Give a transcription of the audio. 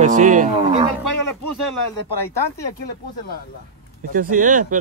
Sí. Aquí en el cuello le puse el desparasitante y aquí le puse la Es que sí es, pero.